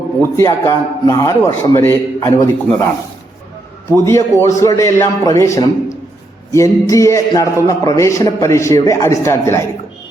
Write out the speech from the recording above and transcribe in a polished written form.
പൂർത്തിയാക്കാൻ 4 വർഷം വരെ അനുവദിക്കുന്നതാണ്. പുതിയ കോഴ്സുകളുടെ എല്ലാം പ്രവേശനം NTA നടത്തുന്ന പ്രവേശന പരീക്ഷയുടെ അടിസ്ഥാനത്തിലായിരിക്കും.